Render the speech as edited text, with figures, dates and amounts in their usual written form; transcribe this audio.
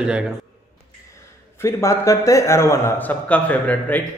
जाएगा। फिर बात करते हैं एरोवाना, सबका फेवरेट, राइट।